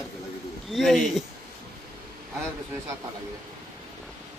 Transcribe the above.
रुपये लगी। ये। 1000 रुपये 6-7 लगी।